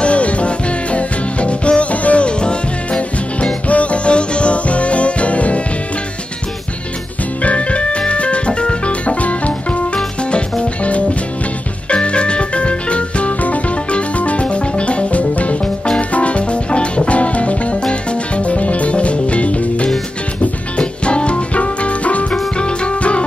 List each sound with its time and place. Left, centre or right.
0.0 s music: left
3.6 s music: left
7.5 s music: left
11.9 s organ: left
13.9 s music: left
20.7 s music: left
22.3 s music: left